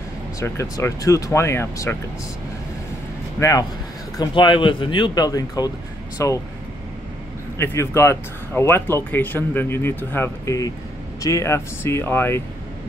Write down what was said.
Circuits or two 20 amp circuits. Now, to comply with the new building code, so if you've got a wet location, then you need to have a GFCI.